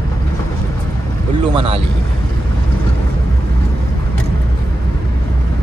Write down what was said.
Kullu Manali.